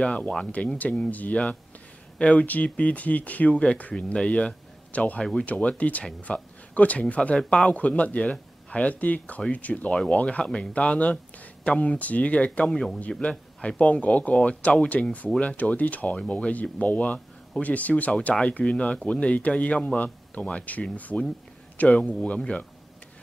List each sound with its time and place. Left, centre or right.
0.0 s a man's voice: left